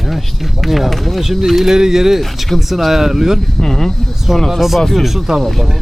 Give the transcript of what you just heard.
Ya işte. Ne ya? Bunu şimdi ileri geri çıkıntısını ayarlıyorsun. Hı. Sonra basıyorsun. Sıkıyorsun, tamam bak.